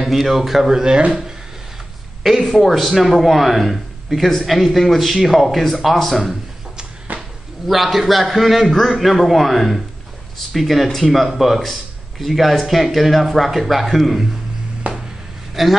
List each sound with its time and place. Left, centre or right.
0.0 s speech: centre; by 1.0 s right
2.2 s speech: centre
2.6 s a man's voice: centre
7.1 s a sound: right
7.6 s a man's voice: centre
14.8 s a sound: right
15.6 s a man's voice: centre